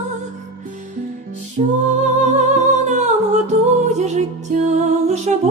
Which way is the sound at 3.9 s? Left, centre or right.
Right.